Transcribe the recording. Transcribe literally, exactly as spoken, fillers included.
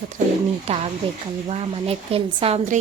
ನೀಟಾಗಿ ಆಗಬೇಕಲ್ವಾ? ಮನೆ ಕೆಲಸ ಅಂದರೆ.